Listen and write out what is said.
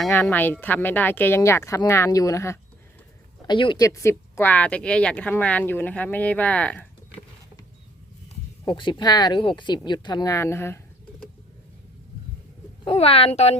งานใหม่ทำไม่ได้แกยังอยากทำงานอยู่นะคะ อายุ70กว่า แต่แกอยากทำงานอยู่นะคะ ไม่ใช่ว่า65หรือ60หยุดทำงานนะคะ เมื่อวานตอน